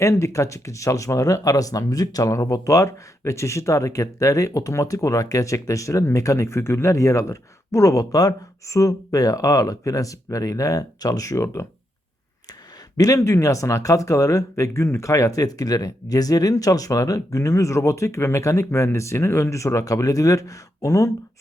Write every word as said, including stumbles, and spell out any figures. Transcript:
En dikkat çekici çalışmaları arasında müzik çalan robotlar ve çeşitli hareketleri otomatik olarak gerçekleştiren mekanik figürler yer alır. Bu robotlar su veya ağırlık prensipleriyle çalışıyordu. Bilim dünyasına katkıları ve günlük hayata etkileri. Cezeri'nin çalışmaları günümüz robotik ve mekanik mühendisliğinin öncüsü olarak kabul edilir. Onun